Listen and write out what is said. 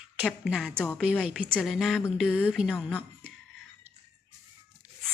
แคปหน้าจอไปไว้พิจารณาเบิ่งเด้อพี่น้องเนาะ